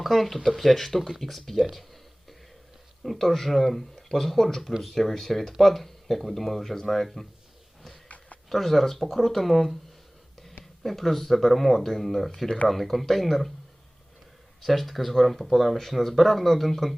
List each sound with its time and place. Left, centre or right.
0.0 s speech: centre
3.0 s speech: centre
8.0 s a sound: left
8.4 s speech: centre
10.8 s speech: centre
14.6 s speech: centre